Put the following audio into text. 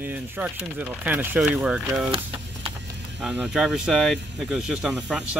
The instructions, it'll kind of show you where it goes. On the driver's side, it goes just on the front side.